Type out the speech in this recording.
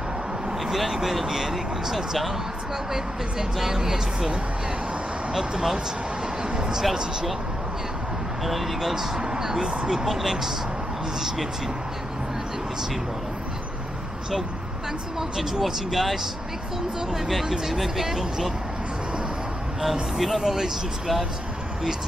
If you're anywhere in the area, get yourself down. Oh, it's well worth a visit. Come down and watch a film. Yeah. Help them out. Charity shop. Yeah. And anything else, we'll put links in the description. Yeah, so you can see it all. Yeah. So, thanks for watching. Thanks for watching, guys. Big thumbs up, everyone. Don't forget, give us a big, big thumbs up. And if you're not already subscribed, please do.